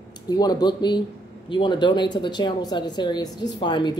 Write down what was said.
You want to book me? You want to donate to the channel, Sagittarius? Just find me.